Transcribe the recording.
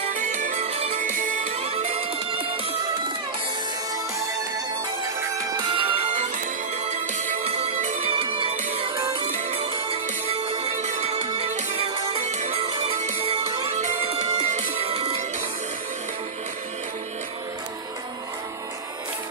(no speech)